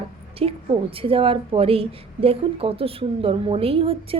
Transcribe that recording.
ঠিক পৌঁছে যাওয়ার পরেই দেখুন কত সুন্দর, মনেই হচ্ছে।